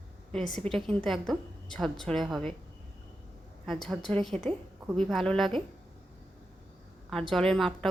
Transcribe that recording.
রেসিপিটা কিন্তু একদম ঝরঝরে হবে, আর ঝরঝরে খেতে খুবই ভালো লাগে। আর জলের মাপটাও।